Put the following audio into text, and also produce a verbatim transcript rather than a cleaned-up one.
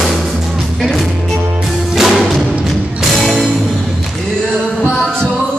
If I told